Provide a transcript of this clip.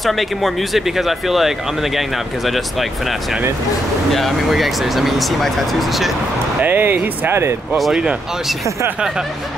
Start making more music because I feel like I'm in the gang now because I just like finesse, you know what I mean? Yeah, I mean, we're gangsters. I mean, you see my tattoos and shit? Hey, he's tatted. What are you doing? Oh, shit.